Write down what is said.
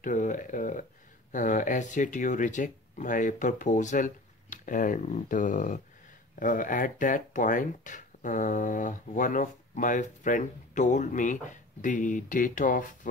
SJTU reject my proposal, and at that point one of my friend told me the date of